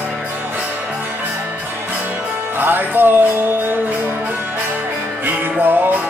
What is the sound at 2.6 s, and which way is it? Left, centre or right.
Music, right.